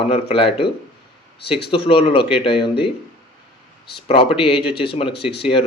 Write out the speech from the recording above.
Corner flat 6th ఫ్లోర్లో locate అయి ఉంది. ప్రాపర్టీ ఏజ్ వచ్చేసి మనకు 6 ఇయర్.